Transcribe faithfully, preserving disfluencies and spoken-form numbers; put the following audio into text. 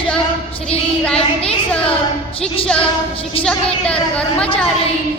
श्री रायते सर, शिक्षक, शिक्षकेतर कर्मचारी.